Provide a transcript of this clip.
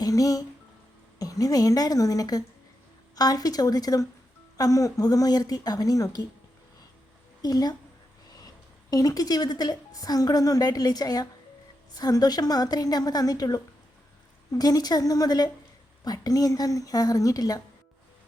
എന്നെ വേണ്ടായിരുന്നു നിനക്ക്? ആൽഫി ചോദിച്ചതും അമ്മു മുഖമുയർത്തി അവനെ നോക്കി. ഇല്ല, എനിക്ക് ജീവിതത്തിൽ സങ്കടമൊന്നും ഉണ്ടായിട്ടില്ല ചായ. സന്തോഷം മാത്രമേ എന്റെ അമ്മ തന്നിട്ടുള്ളൂ. ജനിച്ച അന്ന് മുതൽ പട്ടിണി എന്താണെന്ന് ഞാൻ അറിഞ്ഞിട്ടില്ല.